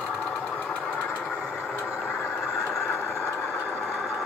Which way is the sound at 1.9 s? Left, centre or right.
Right.